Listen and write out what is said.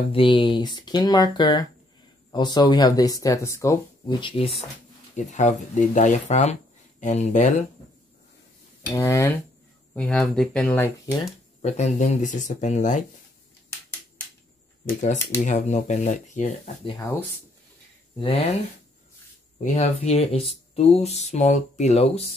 The skin marker. Also, we have the stethoscope, which is it have the diaphragm and bell. And we have the penlight here, pretending this is a penlight because we have no penlight here at the house. Then we have here is two small pillows.